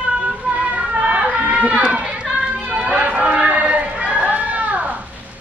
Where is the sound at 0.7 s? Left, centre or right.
Right.